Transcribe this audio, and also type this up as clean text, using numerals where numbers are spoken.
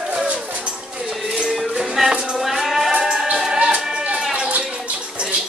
Do you remember when we used to sit?